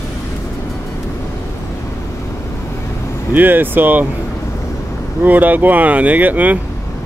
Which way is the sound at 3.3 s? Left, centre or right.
Right.